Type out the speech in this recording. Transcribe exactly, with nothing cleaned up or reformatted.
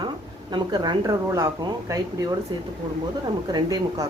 நமக்கு ரெண்டரை ரோல் ஆகும். கைப்பிடியோடு சேர்த்து போடும்போது நமக்கு ரெண்டே முக்கால்.